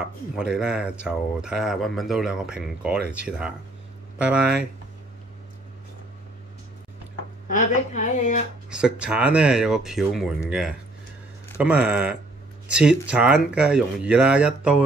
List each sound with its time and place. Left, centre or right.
0.4 s speech: centre
7.4 s a woman's voice: left
8.6 s speech: centre
11.5 s speech: centre